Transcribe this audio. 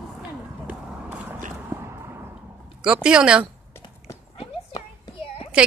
Go up the hill now. I'm gonna stay right here. Okay.